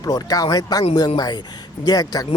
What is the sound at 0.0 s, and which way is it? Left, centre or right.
Speech, left.